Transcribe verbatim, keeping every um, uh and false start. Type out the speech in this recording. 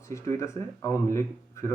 সৃষ্টি হইতেছে, আওয়ামী লীগ ফেরত।